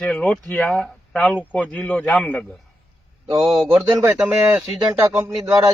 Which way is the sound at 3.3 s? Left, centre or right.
Right.